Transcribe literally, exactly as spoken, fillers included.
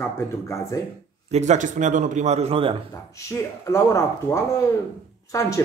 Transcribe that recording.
Pentru gaze. Exact ce spunea domnul primar Râșnoveanu. Da. Și la ora actuală s-a început.